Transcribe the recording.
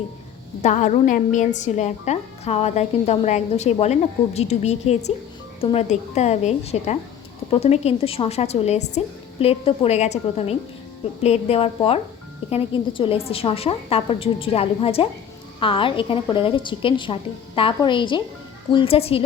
দারুণ অ্যাম্বিয়েন্স ছিল একটা খাওয়া দাওয়া, কিন্তু আমরা একদম সেই বলে না কবজি ডুবিয়ে খেয়েছি, তোমরা দেখতে হবে সেটা। তো প্রথমে কিন্তু শশা চলে এসছে, প্লেট তো পড়ে গেছে প্রথমেই। প্লেট দেওয়ার পর এখানে কিন্তু চলে এসেছে শশা, তারপর ঝুরঝুরে আলু ভাজা, আর এখানে পড়ে গেছে চিকেন সাটে। তারপর এই যে কুলচা ছিল।